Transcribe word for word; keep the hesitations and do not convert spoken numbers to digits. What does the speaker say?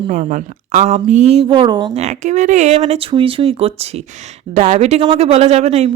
Normal. আমি বরং একেবারে মানে ছুঁই ছুঁই করছি। ডায়াবেটিক আমাকে বলা যাবে না এই।